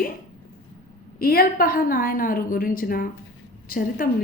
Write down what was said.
ఇయల్పహ నాయనారు గురించిన చరితముని.